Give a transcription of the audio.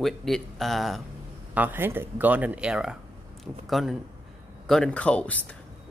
With the authentic golden era, golden coast.